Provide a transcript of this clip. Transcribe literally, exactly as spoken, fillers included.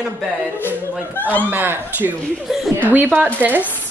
And a bed and like a mat too. Yeah. We bought this.